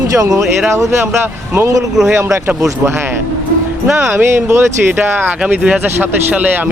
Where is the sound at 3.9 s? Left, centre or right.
Centre.